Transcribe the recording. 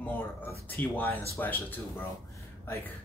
More of TY and Splash the 2, bro. Like,